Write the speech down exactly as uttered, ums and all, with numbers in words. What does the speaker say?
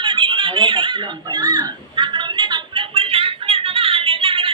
అదే తప్పులు అంటాను.